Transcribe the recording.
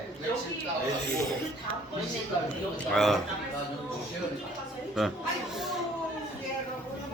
아. 네.